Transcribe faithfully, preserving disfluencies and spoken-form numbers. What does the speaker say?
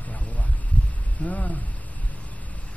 เราว่า เออ